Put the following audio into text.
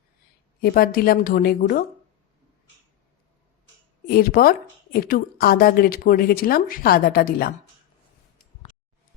এবার দিলাম ধনে গুঁড়ো। এরপর একটু আদা গ্রেট করে রেখেছিলাম, সে আদাটা দিলাম।